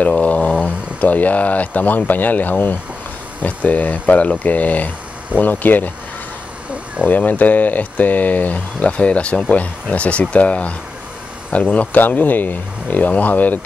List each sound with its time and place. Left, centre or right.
0.0 s speech: left
7.1 s speech: left